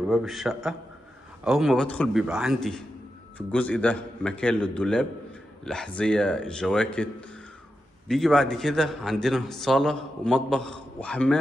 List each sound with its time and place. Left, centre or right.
0.1 s a man's voice: centre